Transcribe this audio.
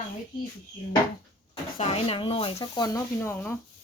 ตั้งไว้ที่สิกินสายหนังหน่อยสักก่อนเนาะพี่น้องเนาะ